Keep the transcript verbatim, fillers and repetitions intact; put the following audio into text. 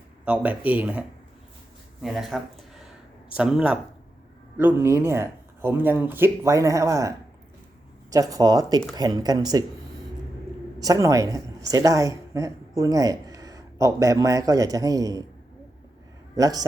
ออกแบบเองนะฮะ เนี่ยนะครับ สำหรับ รุ่นนี้เนี่ยผมยังคิดไว้นะฮะว่า จะขอติดแผ่นกันสึก สักหน่อยนะฮะเสียดายนะฮะพูดง่าย ออกแบบมาก็อยากจะให้ รักษา